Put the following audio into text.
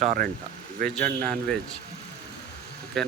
Restaurant, veg and non veg. Okay.